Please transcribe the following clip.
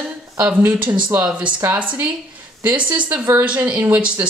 Of Newton's law of viscosity. This is the version in which the